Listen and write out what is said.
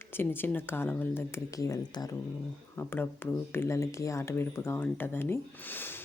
చిన్న చిన్న కాలువల దగ్గరికి వెళ్తారు. అప్పుడప్పుడు పిల్లలకి ఆట విడుపుగా ఉంటుందని.